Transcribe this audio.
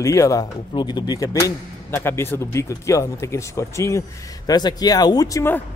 Ali, ó lá, o plug do bico é bem na cabeça do bico aqui, ó, não tem aquele chicotinho. Então essa aqui é a última.